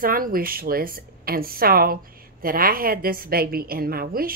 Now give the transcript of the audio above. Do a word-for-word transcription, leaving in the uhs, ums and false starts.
Wish list and saw that I had this baby in my wish.